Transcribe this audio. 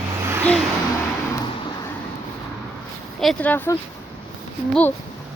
Etrafım bu.